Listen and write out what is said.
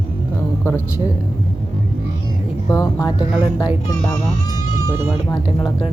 കുറച്ച് ഇപ്പോൾ മാറ്റങ്ങളുണ്ടായിട്ടുണ്ടാവാം. ഇപ്പോൾ ഒരുപാട് മാറ്റങ്ങളൊക്കെ.